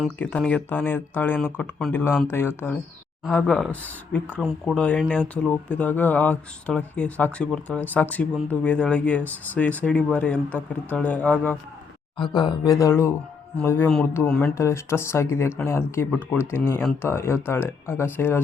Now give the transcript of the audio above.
ತನಗೆ ತಾನೇ ತಾಳಿಯನ್ನು ಕಟ್ಕೊಂಡಿಲ್ಲ ಅಂತ ಹೇಳ್ತಾಳೆ. ಆಗ ವಿಕ್ರಮ್ ಕೂಡ ಎಣ್ಣೆ ಹಚ್ಚಲು ಒಪ್ಪಿದಾಗ ಆ ಸ್ಥಳಕ್ಕೆ ಸಾಕ್ಷಿ ಬರ್ತಾಳೆ. ಸಾಕ್ಷಿ ಬಂದು ವೇದಾಳಿಗೆ ಸೈಡಿಗೆ ಬಾರೆ ಅಂತ ಕರೀತಾಳೆ. ಆಗ ವೇದಾಳು ಮದುವೆ ಮುರಿದು ಮೆಂಟಲಿ ಸ್ಟ್ರೆಸ್ ಆಗಿದೆ ಕಣೆ, ಅದಕ್ಕೆ ಬಿಟ್ಕೊಡ್ತೀನಿ ಅಂತ ಹೇಳ್ತಾಳೆ. ಆಗ ಶೈಲಜಾ.